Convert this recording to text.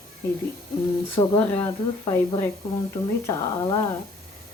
ఇది షుగర్ రాదు, ఫైబర్ ఎక్కువ ఉంటుంది, చాలా.